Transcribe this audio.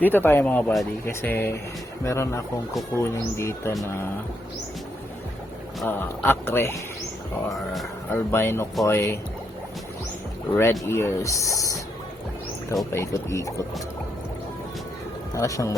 Dito tayo, mga buddy, kasi meron akong kukunin dito na acre or albino koi red ears. Ito, paikot-ikot. Para siyang